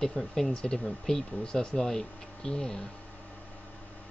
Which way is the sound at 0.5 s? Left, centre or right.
Centre.